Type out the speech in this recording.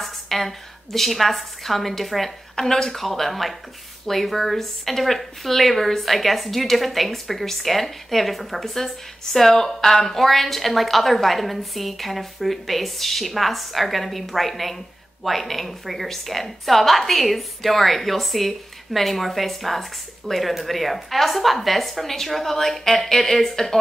And the sheet masks come in different, I don't know what to call them, like flavors, and different flavors, I guess, do different things for your skin. They have different purposes. So orange and like other vitamin C kind of fruit-based sheet masks are going to be brightening, whitening for your skin. So I bought these. Don't worry, you'll see many more face masks later in the video. I also bought this from Nature Republic, and it is an